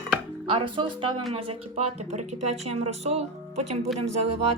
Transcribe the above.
А розсол ставимо закипати, перекип'ячуємо розсол, потім будемо заливати.